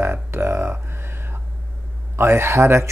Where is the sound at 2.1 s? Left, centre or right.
Right.